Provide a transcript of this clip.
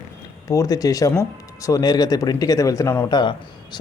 పూర్తి చేశాము. సో నేరుగా అయితే ఇప్పుడు ఇంటికి అయితే వెళ్తున్నాం అనమాట. సో.